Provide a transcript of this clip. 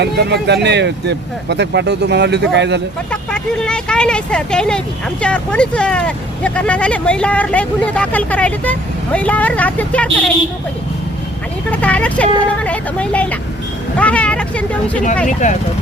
नंतर मग त्यांनी ते पथक पाठवतो म्हणाले, ते काय झालं? पथक पाठवलं नाही, काय नाही सर, ते नाही बी. आमच्यावर कोणीच हे करणार झाले. महिलावर लय गुन्हे दाखल करायले, तर महिलावर अत्याचार करायले लोक हे. आणि इकडे तर आरक्षण दिलं म्हणायचं महिलाला. काय आहे आरक्षण देऊन फायदा?